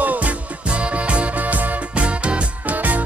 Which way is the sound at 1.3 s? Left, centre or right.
Right.